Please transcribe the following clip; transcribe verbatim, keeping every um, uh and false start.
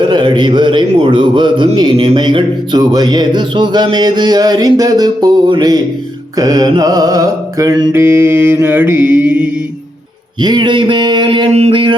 அடிவரை முழுவதும் இனிமைகள் சுவையது சுகமேது அறிந்தது போலே கனா கண்டேனடி. இடைமேல் என்.